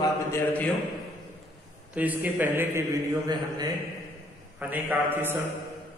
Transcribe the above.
विद्यार्थियों, तो इसके पहले के वीडियो में हमने अनेकार्थी शब्द,